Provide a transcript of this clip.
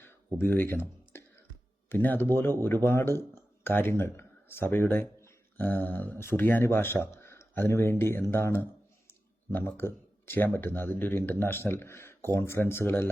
ഉപയോഗിക്കണം. പിന്നെ അതുപോലെ ഒരുപാട് കാര്യങ്ങൾ സഭയുടെ സുറിയാനി ഭാഷ, അതിനുവേണ്ടി എന്താണ് നമുക്ക് ചെയ്യാൻ പറ്റുന്നത്, അതിന്റെ ഒരു ഇന്റർനാഷണൽ കോൺഫറൻസുകളെല്ലാം.